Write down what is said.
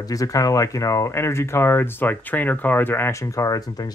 These are kind of like, you know, energy cards, like trainer cards or action cards and things.